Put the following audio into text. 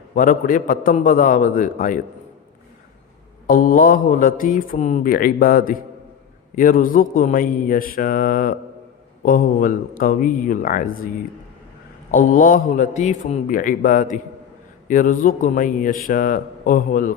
வரக்கூடிய 19வது ஆயத். அல்லாஹு லத்தீஃபும் பிஇபாதி யர்சுகு மன் யஷா வஹுவல் கவியுல் அஸீஸ். அல்லாஹு லத்தீஃபும் பிஇபாதி யர்சுகு மன் யஷா வஹுவல்.